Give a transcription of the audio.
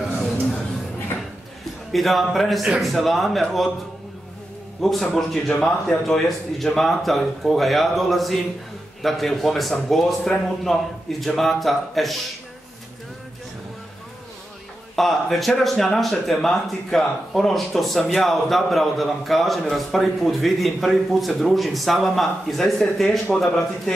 I da vam prenesem selame od luksemburških džemata, to jest iz džemata koga ja dolazim, dakle u kome sam gost trenutno, iz džemata Eš. A večerašnja naša tematika, ono što sam ja odabrao da vam kažem, jer vas prvi put vidim, prvi put se družim sa vama i zaista je teško odabrati.